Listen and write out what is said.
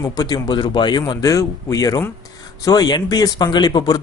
39 ரூபாயும் வந்து உயரும். ஸோ என்பிஎஸ் பங்களிப்பை பொறுத்த